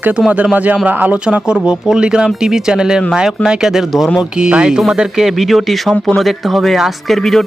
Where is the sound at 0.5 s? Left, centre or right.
Right.